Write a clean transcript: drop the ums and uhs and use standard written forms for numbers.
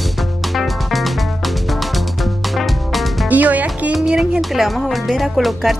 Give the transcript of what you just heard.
Y hoy aquí, miren, gente, le vamos a volver a colocar